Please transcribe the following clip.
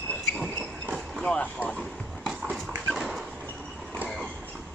Not that far.